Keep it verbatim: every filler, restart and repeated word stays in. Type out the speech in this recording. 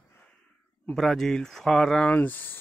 Brazil, France.